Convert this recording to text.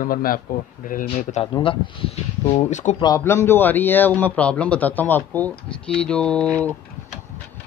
Number मैं आपको detail में बता दूंगा। तो इसको प्रॉब्लम जो आ रही है वो मैं प्रॉब्लम बताता हूँ आपको। इसकी जो